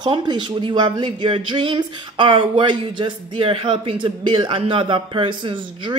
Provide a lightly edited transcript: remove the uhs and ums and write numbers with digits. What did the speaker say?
Accomplished? Would you have lived your dreams, or were you just there helping to build another person's dream?